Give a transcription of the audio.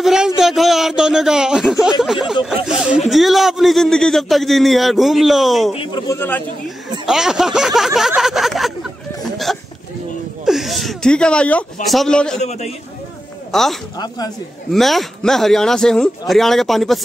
Friends देखो यार दोनों का, जी लो अपनी जिंदगी जब तक जीनी है, घूम लो। प्रपोजल आ चुकी है। ठीक है भाइयों, सब लोग बताइए। आप कहाँ से? मैं हरियाणा से हूँ, हरियाणा के पानीपत।